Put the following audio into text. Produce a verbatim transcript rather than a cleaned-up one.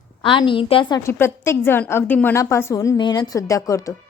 आणि त्यासाठी प्रत्येकजण अगदी मनापासून मेहनतसुद्धा करतो.